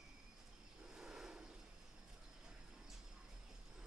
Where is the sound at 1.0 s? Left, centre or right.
Centre.